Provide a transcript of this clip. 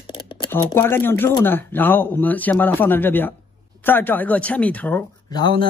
好，刮干净之后呢，然后我们先把它放在这边，再找一个铅笔头，然后呢。